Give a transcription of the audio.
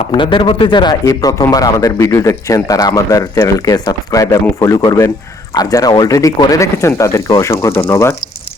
আপনাদের মধ্যে যারা এই প্রথমবার আমাদের ভিডিও দেখছেন তারা আমাদের চ্যানেলকে সাবস্ক্রাইব এবং ফলো করবেন, আর যারা অলরেডি করে রেখেছেন তাদেরকে অসংখ্য ধন্যবাদ।